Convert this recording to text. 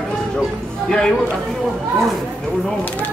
Joke. Yeah, it was, I think it was born. They were known.